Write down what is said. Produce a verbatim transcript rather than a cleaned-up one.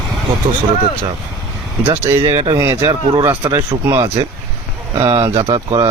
কত স্রোতের চাপ। জাস্ট এই জায়গাটা ভেঙেছে, আর পুরো রাস্তাটাই শুকনো আছে, যাতায়াত করা।